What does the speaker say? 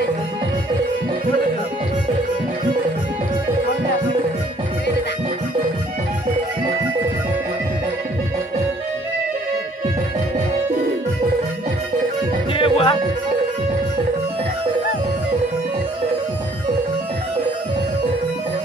ଏ ବୁଆ।